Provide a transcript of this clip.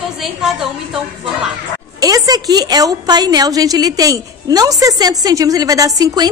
Eu usei em cada uma, então vamos lá. Esse aqui é o painel, gente, ele tem não 60 centímetros, ele vai dar